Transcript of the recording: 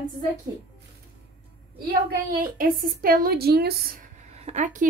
Aqui. E eu ganhei esses peludinhos aqui.